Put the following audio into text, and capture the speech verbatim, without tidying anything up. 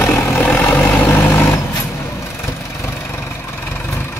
(no speech)